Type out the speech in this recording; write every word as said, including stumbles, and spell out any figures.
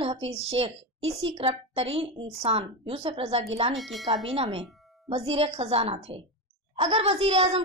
हफीज़ शेख इसी करप्ट तरीन इंसान यूसुफ रजा गिलानी की काबीना में वज़ीर ख़जाना थे। अगर वज़ीर आज़म।